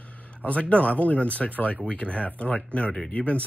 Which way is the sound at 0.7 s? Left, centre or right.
Left.